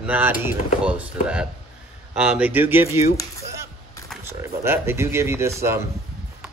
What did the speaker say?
Not even close to that. They do give you, sorry about that. They do give you this.